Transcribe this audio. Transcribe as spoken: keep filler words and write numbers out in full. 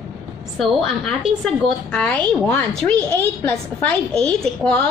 So, ang ating sagot ay one. three eight plus five eight equals